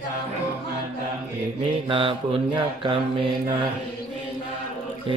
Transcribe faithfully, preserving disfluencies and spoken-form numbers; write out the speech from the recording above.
อิมินาปุญญกัมเมนะ